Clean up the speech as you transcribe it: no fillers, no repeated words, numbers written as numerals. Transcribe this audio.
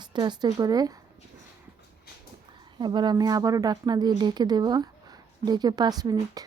আস্তে আস্তে করে এবার আমি আবারও ঢাকনা দিয়ে ঢেকে দেব। ঢেকে 5 মিনিট।